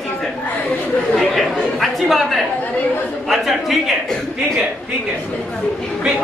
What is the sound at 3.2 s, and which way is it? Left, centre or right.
Speech, centre.